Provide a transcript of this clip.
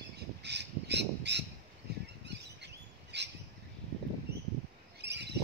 (no speech)